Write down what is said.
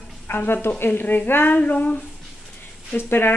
Al rato el regalo. Esperar.